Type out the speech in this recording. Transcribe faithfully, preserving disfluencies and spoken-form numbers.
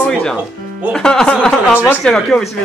いいじゃん。お、すごい。あ、マキちゃんが興味示。